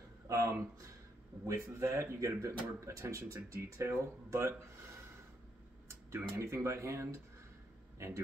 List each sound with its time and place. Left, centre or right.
0.3 s speech: right
5.9 s speech: right